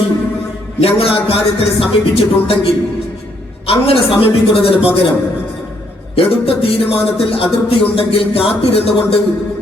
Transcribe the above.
ഞങ്ങൾ ആ കാര്യത്തിൽ സമീപിച്ചിട്ടുണ്ടെങ്കിൽ അങ്ങനെ സമീപിക്കുന്നതിന് പകരം എടുത്ത തീരുമാനത്തിൽ അതൃപ്തിയുണ്ടെങ്കിൽ കാത്തിരുന്നുകൊണ്ട്.